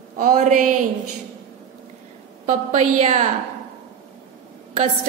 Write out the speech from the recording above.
Orange, papaya, custard.